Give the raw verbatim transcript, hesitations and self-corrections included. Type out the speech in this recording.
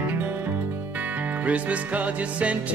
Christmas cards you sent.